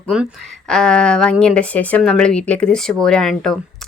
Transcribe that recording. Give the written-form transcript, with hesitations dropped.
വാങ്ങിയതിന്റെ ശേഷം നമ്മൾ വീട്ടിലേക്ക് തിരിച്ചു പോരുകയാണ് കേട്ടോ.